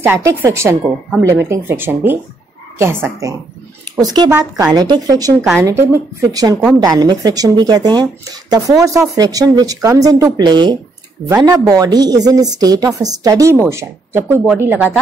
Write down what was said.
Static friction को हम limiting friction भी कह सकते हैं। उसके बाद kinetic friction, kinetic friction को हम डायनेमिक फ्रिक्शन भी कहते हैं। The force of friction which comes into play when a body is in state of steady motion, जब कोई बॉडी लगातार